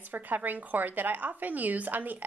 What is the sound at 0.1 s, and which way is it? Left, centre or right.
Speech, right.